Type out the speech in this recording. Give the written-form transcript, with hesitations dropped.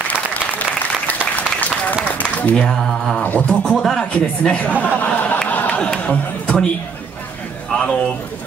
いやー、男だらけですね。本当に。